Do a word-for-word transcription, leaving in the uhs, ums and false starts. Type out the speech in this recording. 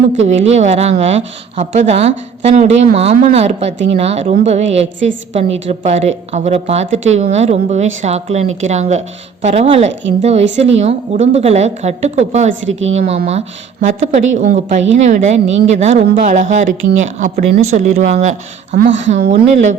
ரூமுக்கு வெளியே வராங்க. அப்போ தான் தன்னுடைய மாமனார் பார்த்தீங்கன்னா ரொம்பவே எக்ஸசைஸ் பண்ணிட்டு இருப்பார். அவரை பார்த்துட்டு இவங்க ரொம்பவே ஷாக்கில் நிற்கிறாங்க. பரவாயில்ல, இந்த வயசுலேயும் உடம்புகளை கட்டுக்கோப்பாக வச்சுருக்கீங்க மாமா. மற்றபடி உங்கள் பையனை விட நீங்கள் தான் ரொம்ப அழகாக இருக்கீங்க அப்படின்னு சொல்லிடுவாங்க. அம்மா, ஒன்றும் இல்லை.